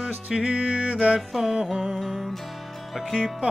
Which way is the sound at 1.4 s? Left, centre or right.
Centre.